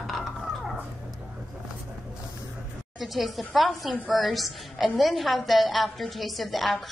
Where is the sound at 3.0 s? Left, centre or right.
Centre.